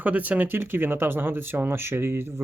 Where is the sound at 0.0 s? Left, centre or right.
Right.